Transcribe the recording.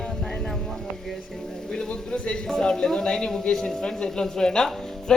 నాయనమ్మ ముగ్గేసింది. వీళ్ళు ముగ్గురు చేసి రావట్లేదు. నైని ముగ్గేసింది ఫ్రెండ్స్. ఎట్లా ఉంది చూడండి.